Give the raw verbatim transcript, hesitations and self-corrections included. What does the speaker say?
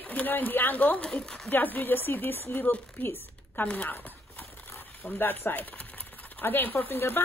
You know, in the angle, it just you just see this little piece coming out from that side. Again, four finger.